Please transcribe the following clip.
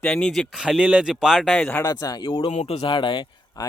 त्यांनी जे खाल्लेलं जे पार्ट आहे झाडाचा, एवढं मोठं झाड आहे.